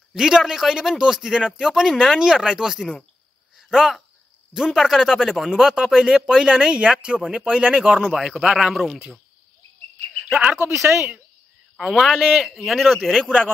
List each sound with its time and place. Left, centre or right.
0.1 s speech: centre
8.1 s speech: centre
10.6 s speech: right
12.0 s speech: centre